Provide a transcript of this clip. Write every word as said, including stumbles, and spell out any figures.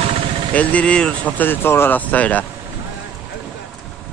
এলজিইডির সবচেয়ে চওড়া রাস্তা এটা।